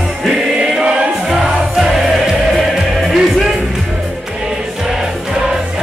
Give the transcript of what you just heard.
In ons café. Is het?